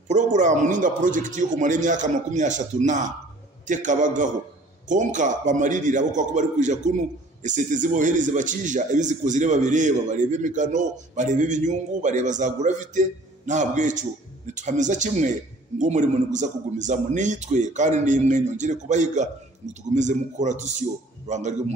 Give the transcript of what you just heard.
Puroguraamu ninga purojekiti y'okumara emyaka 30 na tekabagaho, kwonka bamaririre ahabw'okuba ku barikwija kunu esente zi bohereze bakiija ebi zikozire babireeba, bareeba emigano, bareeba ebinyungu, bareeba za guravite. N'ahabw'ekyo nituhamiza kimwe ngu omurimo niguza kugumizamu naitwe kandi naimwe nyongyere kubahiga ngu tugumizemu kukora tusyo. Ruhanga ari omu.